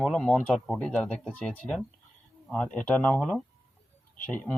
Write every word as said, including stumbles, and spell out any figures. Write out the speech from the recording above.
হলো মন চটপটি, যারা দেখতে চেয়েছিলেন। আর এটার নাম হলো সেই।